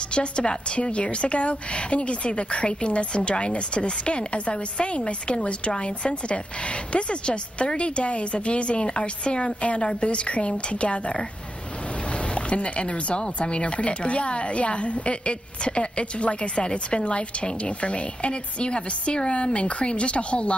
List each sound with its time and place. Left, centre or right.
0.1 s speech: left
12.4 s speech: left